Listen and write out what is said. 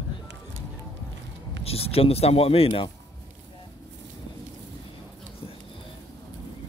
Just, do you understand what I mean now?